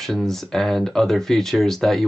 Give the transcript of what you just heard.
And other features that you